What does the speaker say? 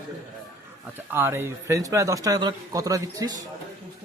আচ্ছা, আর এই French fry 10 টাকা তোরা কতটা দিচ্ছিস?